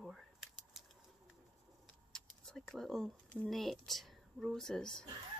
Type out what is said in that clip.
It's like little net roses.